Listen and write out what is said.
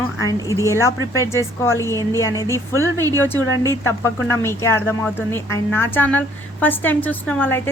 And ఇది ఎలా prepare చేసుకోవాలి ఏంది అనేది ఫుల్ వీడియో చూడండి, తప్పకుండా మీకే అర్థమవుతుంది. అండ్ నా channel first time చూసిన వాళ్ళైతే